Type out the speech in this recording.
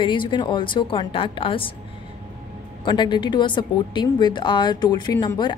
Queries, you can also contact directly to our support team with our toll-free number.